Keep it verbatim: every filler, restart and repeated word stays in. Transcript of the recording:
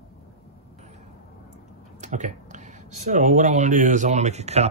Okay, so what I wanna do is I wanna make a cup.